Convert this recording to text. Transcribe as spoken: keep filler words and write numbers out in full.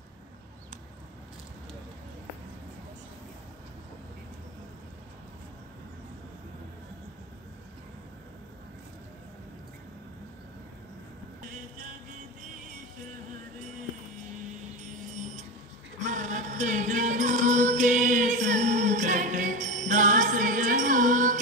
भक्त जनों के संकट, दास जनों।